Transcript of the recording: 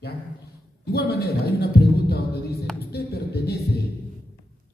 ¿Ya? De igual manera, hay una pregunta donde dice, ¿usted pertenece